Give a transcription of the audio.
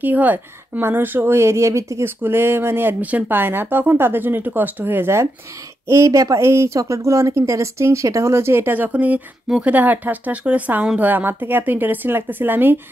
কি হয়, মানুষ ওই এরিয়া ভিত্তিক স্কুলে মানে অ্যাডমিশন পায় না, তখন তাদের জন্য একটু কষ্ট হয়ে যায়। এই চকলেটগুলো অনেক ইন্টারেস্টিং। সেটা হলো যে এটা যখনই মুখে দেওয়া হয় ঠাস ঠাস করে সাউন্ড হয়। আমার থেকে এত ইন্টারেস্টিং লাগতেছিল, আমি।